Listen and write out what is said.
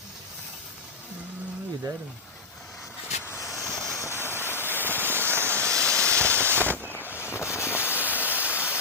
Giderim.